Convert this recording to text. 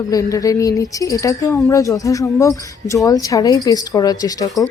ব্লেন্ডারে নিয়ে নিচ্ছি। এটাকেও আমরা যথাসম্ভব জল ছাড়াই পেস্ট করার চেষ্টা করব।